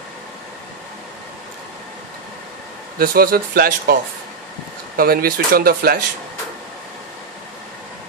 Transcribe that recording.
This was with flash off. Now when we switch on the flash,